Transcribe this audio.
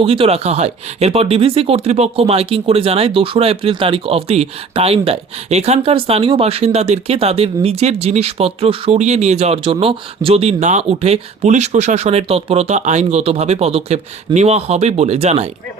স্থগিত রাখা হয়। এরপর ডিভিসি কর্তৃপক্ষ মাইকিং করে জানায় 2রা এপ্রিল তারিখ অবধি টাইম দেয় এখানকার স্থানীয় বাসিন্দাদেরকে তাদের নিজের জিনিসপত্র সরিয়ে নিয়ে যাওয়ার জন্য। যদি না উঠে পুলিশ প্রশাসনের তৎপরতা আইনগতভাবে পদক্ষেপ নেওয়া হবে বলে জানায়।